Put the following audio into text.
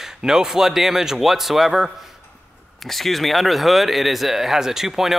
No flood damage whatsoever. Excuse me, under the hood, it has a 2.0